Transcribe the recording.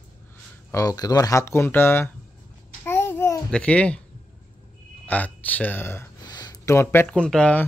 ওকে, তোমার হাত কোনটা? দেখি। আচ্ছা, তোমার পেট কোনটা?